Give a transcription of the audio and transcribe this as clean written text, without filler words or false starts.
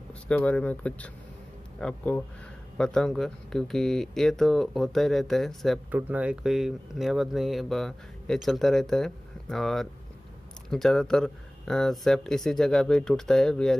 उसके बारे में कुछ आपको बताऊंगा, क्योंकि ये तो होता ही रहता है। शाफ्ट टूटना ये कोई नया बात नहीं है, ये चलता रहता है। और ज़्यादातर शाफ्ट इसी जगह पे टूटता है।